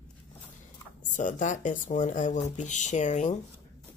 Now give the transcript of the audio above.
So that is one I will be sharing.